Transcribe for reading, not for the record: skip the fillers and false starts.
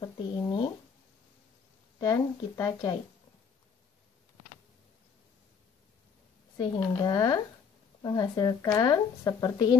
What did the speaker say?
Seperti ini, dan kita jahit sehingga menghasilkan seperti ini.